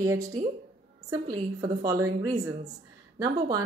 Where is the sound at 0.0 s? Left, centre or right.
Centre.